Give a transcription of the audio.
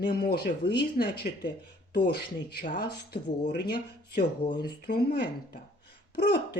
Не може визначити точний час створення цього інструмента. Проте